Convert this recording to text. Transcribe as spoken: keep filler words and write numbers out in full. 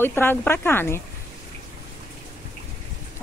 E trago pra cá, né?